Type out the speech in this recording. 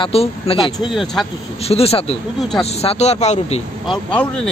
ছাতু নাকি? সুজি না, ছাতু। শুধু ছাতু? শুধু ছাতু। ছাতু আর পাউরুটি। পাউরুটি।